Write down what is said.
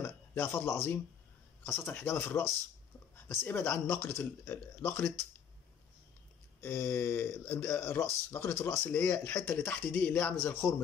لها فضل عظيم، خاصة الحجامة في الرأس، بس ابعد عن نقرة الرأس. نقرة الرأس اللي هي الحتة اللي تحت دي اللي هي عاملة زي الخرم.